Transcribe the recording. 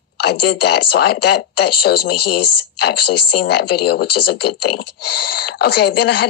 I did that. So that shows me he's actually seen that video, which is a good thing. Okay, then I had